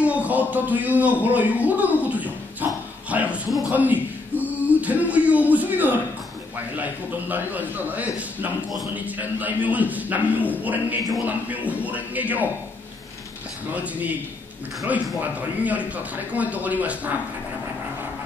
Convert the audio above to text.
が変わったというのはこれはよほどのことじゃ。さあ早くその間に手ぬぐいを結びなされ。これはえらいことになりましたね。南高祖日蓮大明南明法蓮華経、南明法蓮華経。そのうちに黒い雲がどんよりと垂れ込めておりました。